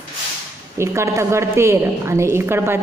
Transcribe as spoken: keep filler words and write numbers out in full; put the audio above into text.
એકડ તગડ તેર અને એકડ.